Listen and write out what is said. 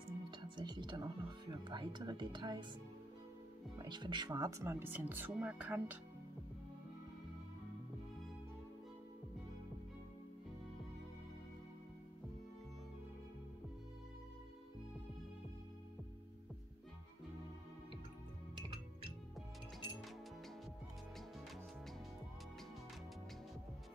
Das nehme ich tatsächlich dann auch noch für weitere Details, weil ich finde Schwarz immer ein bisschen zu markant.